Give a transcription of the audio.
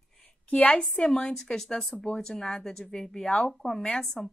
Que as semânticas da subordinada adverbial começam